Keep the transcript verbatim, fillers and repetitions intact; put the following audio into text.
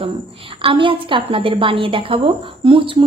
আমি আজকে আপনাদের বানিয়ে দেখাবো মুচমুচে।